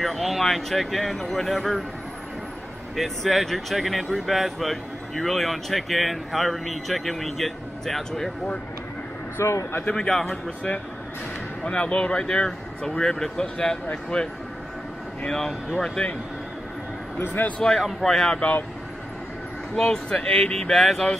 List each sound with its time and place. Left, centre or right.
0.0 s speech: centre
3.0 s speech: centre
9.4 s a man's voice: left
9.9 s speech: centre
11.6 s speech: centre
17.2 s speech: left
17.6 s speech: centre
19.7 s speech: centre
20.7 s speech: centre